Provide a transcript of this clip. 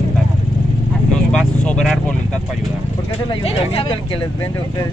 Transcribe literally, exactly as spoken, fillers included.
Nos va a sobrar voluntad para ayudar. Porque es el ayuntamiento el que les vende a ustedes.